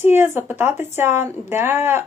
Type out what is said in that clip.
Запитатися, де.